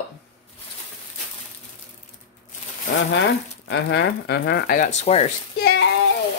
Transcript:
I got squares. Yay!